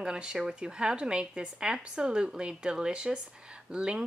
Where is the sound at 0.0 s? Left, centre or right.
Centre.